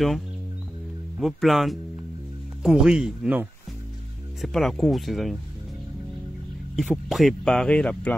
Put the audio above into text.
Vos plantes courir, non. C'est pas la course, les amis. Il faut préparer la plante.